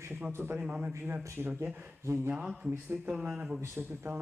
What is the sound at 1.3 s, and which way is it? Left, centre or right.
Speech, right.